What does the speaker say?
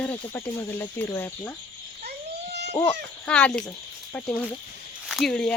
घराच्या पाठीमागला पेरू आहे आपला. ओ हा, आलीच आहे पाठीमागं केळी.